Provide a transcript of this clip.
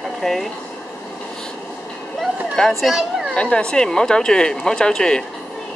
OK，等陣先，等陣先，唔好走住，唔好走住。